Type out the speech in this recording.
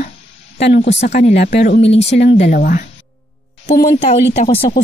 Tanong ko sa kanila pero umiling silang dalawa. Pumunta ulit ako sa